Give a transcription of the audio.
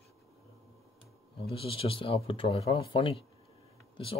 Oh, this is just the output drive. How funny. This